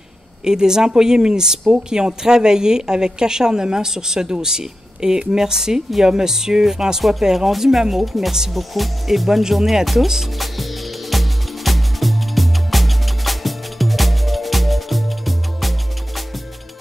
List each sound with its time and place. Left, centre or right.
0.5 s a woman's voice: centre
10.4 s music: centre